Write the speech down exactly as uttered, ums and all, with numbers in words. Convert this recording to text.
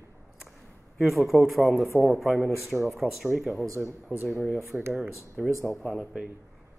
Beautiful quote from the former Prime Minister of Costa Rica, Jose, Jose Maria Figueres, there is no planet B.